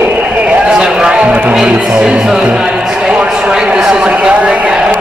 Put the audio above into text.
Is that right? I mean, this is the United States, right? This is a public.